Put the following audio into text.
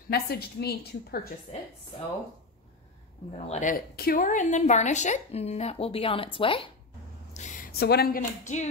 Messaged me to purchase it, so I'm gonna let it cure and then varnish it, and that will be on its way. So what I'm gonna do